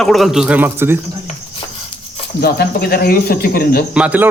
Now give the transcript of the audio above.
कुठं घालतोस काय मागचं ते? जाताना पक्की जरा हे स्वच्छ करून जाऊ. माती लावून.